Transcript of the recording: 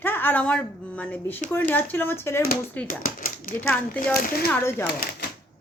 আর আমার মানে বেশি করে নেওয়ার ছিল আমার ছেলের মুসলিটা, যেটা আনতে যাওয়ার জন্য আরও যাওয়া।